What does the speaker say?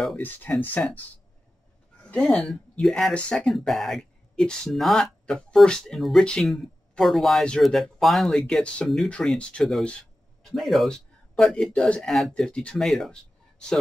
is 10 cents. Then you add a second bag. It's not the first enriching fertilizer that finally gets some nutrients to those tomatoes, but it does add 50 tomatoes. So